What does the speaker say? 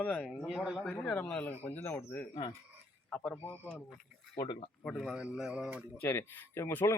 இங்கே பெரிய இடம்லாம் இல்லைங்க, கொஞ்சம் தான் ஓடுது. அப்புறம் போக போக போட்டுக்கலாம். போட்டுக்கலாம். போட்டுக்கலாம், என்ன எவ்வளோ வேணாலும் ஓட்டிக்கலாம். சரி சரி, உங்கள் சொல்லுங்கள்.